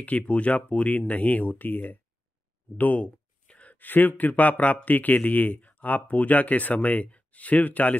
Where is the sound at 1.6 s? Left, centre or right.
Left.